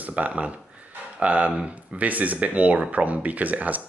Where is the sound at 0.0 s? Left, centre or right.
Right.